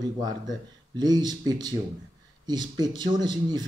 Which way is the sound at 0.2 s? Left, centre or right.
Centre.